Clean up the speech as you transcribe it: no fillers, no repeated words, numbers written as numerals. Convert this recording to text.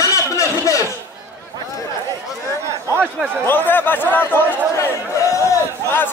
Канат менен Худоев. Bo'ldi, bachalarni.